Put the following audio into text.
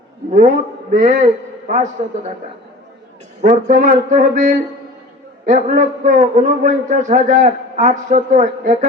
মোট ব্যয় 500 টাকা। বর্তমান তহবিল 1,49,801।